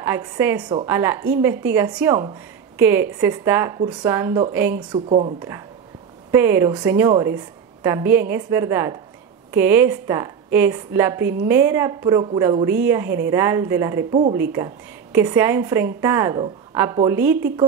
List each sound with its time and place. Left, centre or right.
0.0 s a woman's voice: centre
4.9 s a woman's voice: right
6.3 s a woman's voice: centre